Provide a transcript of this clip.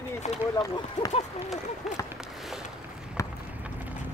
Ini si bola mo.